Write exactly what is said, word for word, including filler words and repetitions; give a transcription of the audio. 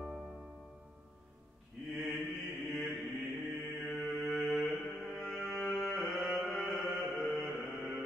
Kyrie.